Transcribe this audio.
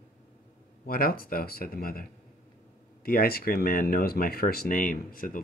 What else, though? Said the mother. The ice cream man knows my first name, said the